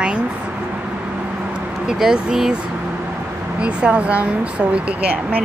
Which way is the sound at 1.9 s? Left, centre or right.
Centre.